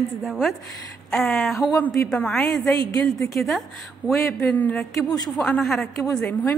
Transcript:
دوت. هو بيبقى معاه زي جلد كده وبنركبه. شوفوا أنا هركبه إزاي. مهم.